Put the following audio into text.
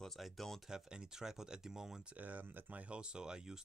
Because I don't have any tripod at the moment at my house, so I use